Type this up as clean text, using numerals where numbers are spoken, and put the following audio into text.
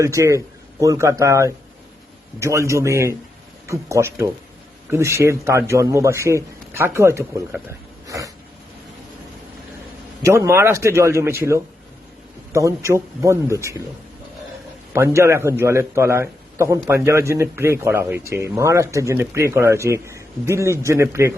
বলছে কলকাতায় জল জমে খুব কষ্ট, কিন্তু সে তার জন্ম বা সে থাকে হয়তো কলকাতায়। যখন মহারাষ্ট্রে জল জমেছিল তখন চোখ বন্ধ ছিল। পাঞ্জাব এখন জলের তলায়, তখন পাঞ্জাবের জন্য প্রে করা হয়েছে, মহারাষ্ট্রের জন্য প্রে করা হয়েছে, দিল্লির জন্য প্রে।